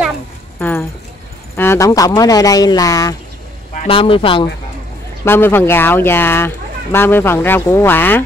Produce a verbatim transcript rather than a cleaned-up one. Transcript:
À, à, tổng cộng ở nơi đây là ba mươi phần, ba mươi phần gạo và ba mươi phần rau củ quả.